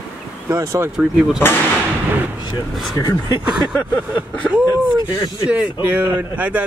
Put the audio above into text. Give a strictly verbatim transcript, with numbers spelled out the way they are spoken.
No, I saw like three people talking. Holy shit, that scared me. That scared me Shit, dude. so bad. I thought.